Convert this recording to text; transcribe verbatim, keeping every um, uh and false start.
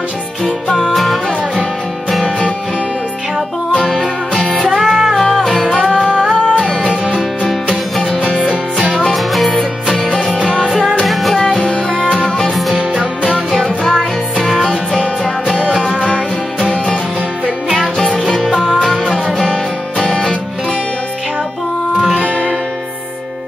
Just keep on running in those cowboy boots. Oh, so don't listen to those girls on the playgrounds. They'll know you're right someday down the line. But now just keep on running in those cowboy boots.